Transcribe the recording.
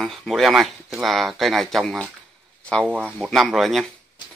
Một em này, tức là cây này trồng sau một năm rồi anh em.